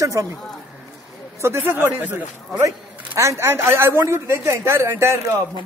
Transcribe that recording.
From me. So this is what he is doing, all right? And I want you to take the entire.